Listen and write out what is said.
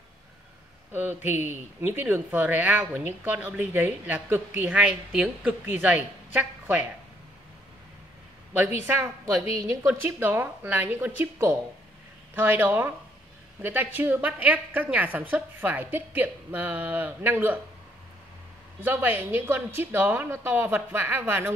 Thì những cái đường pre-out của những con âm ly đấy là cực kỳ hay, tiếng cực kỳ dày, chắc khỏe. Bởi vì sao? Bởi vì những con chip đó là những con chip cổ. Thời đó người ta chưa bắt ép các nhà sản xuất phải tiết kiệm năng lượng. Do vậy những con chip đó nó to vật vã và nó.